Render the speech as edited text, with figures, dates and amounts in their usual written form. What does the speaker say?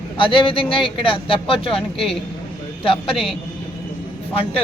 అదేవిధంగా ఇక్కడ తెప్పోత్సవానికి తెప్పని ఫండ్.